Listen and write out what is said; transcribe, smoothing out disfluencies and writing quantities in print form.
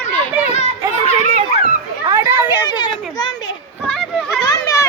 Efe benim. Arda abi Efe benim. Zombi. Zombi.